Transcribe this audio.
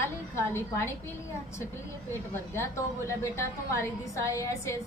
खा ली, पानी पी लिया, छक लिया, पेट भर गया। तो बोला, बेटा तुम्हारी दिशा ऐसे।